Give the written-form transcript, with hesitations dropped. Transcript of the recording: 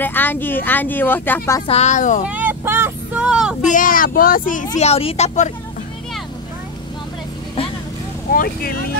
Angie, Angie, vos te has pasado. ¿Qué pasó? Viera vos, si ahorita por... No, hombre, siberiano, no. Ay, qué lindo.